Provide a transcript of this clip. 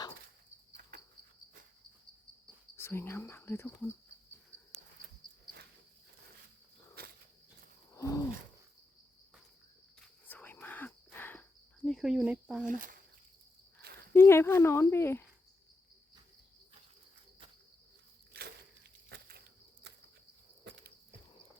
สวยงามมากเลยทุกคน โอ้ สวยมาก นี่คืออยู่ในป่านะ นี่ไงผ้านอนพี่